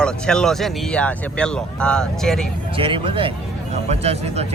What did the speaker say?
છેલ્લો છે ને ઈ આ છે પેલો, આ ચેરી. ચેરી બધાય 50ની તો.